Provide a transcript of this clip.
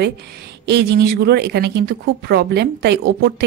এই জিনিসগুলোর এখানে কিন্তু খুব প্রবলেম, তাই ওপর থেকে।